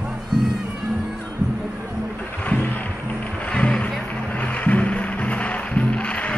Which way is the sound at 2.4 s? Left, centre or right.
Left.